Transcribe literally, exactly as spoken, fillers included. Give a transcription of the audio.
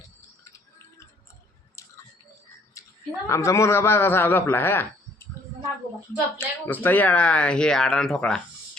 आमचा मुलगा बघा कसा झोपला हा. नुसता येडा हे आडान ठोकळा.